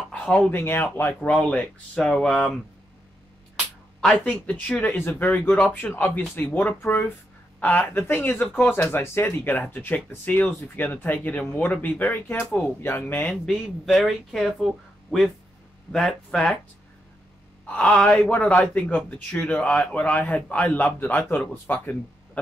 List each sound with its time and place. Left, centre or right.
0.2 s speech: centre
0.5 s speech: left
1.2 s speech: centre
4.0 s a man's voice: centre
8.7 s a man's voice: left
13.3 s a man's voice: centre
15.9 s speech: centre
17.6 s a man's voice: centre